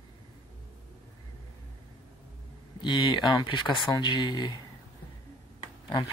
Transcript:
E a amplificação de.